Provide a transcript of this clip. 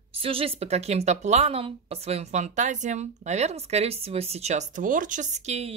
Всю жизнь по каким-то планам, по своим фантазиям. Наверное, скорее всего, сейчас творческий.